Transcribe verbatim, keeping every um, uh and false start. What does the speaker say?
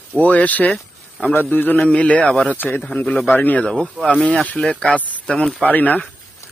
ও এসে আমরা দুইজনে মিলে আবার হচ্ছে এই ধানগুলো বাড়ি নিয়ে যাব। আমি আসলে কাজ তেমন পারি না।